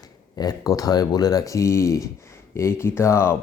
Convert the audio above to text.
এক কথায় বলে রাখি, এই কিতাব।